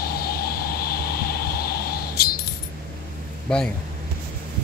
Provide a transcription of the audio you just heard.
Bam.